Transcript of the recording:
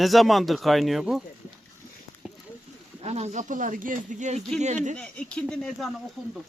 Ne zamandır kaynıyor bu? Anan kapıları gezdi gezdi geldi. İkindin ezanı okundu.